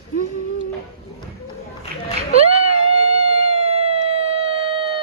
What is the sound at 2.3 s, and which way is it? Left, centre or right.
Cat, right.